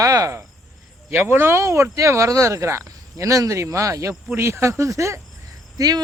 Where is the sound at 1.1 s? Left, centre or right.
Right.